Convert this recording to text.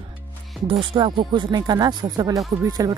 दोस्तों आपको कुछ नहीं करना, सबसे पहले आपको बीच।